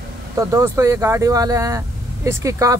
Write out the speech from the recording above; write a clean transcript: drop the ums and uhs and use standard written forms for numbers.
तो दोस्तों ये गाड़ी वाले हैं, इसकी काफ़ी।